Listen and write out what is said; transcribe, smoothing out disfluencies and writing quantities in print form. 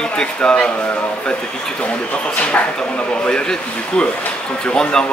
Que tu as en fait, et puis que tu t'en rendais pas forcément compte avant d'avoir voyagé. Et puis du coup, quand tu rentres d'un